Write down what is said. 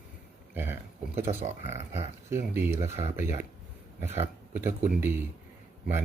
นะฮะผมก็จะเสาะหาพระเครื่องดีราคาประหยัดนะครับ พุทธคุณดี มา